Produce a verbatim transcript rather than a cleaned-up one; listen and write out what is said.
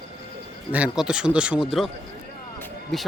দেখেন কত সুন্দর সমুদ্র, বিশাল।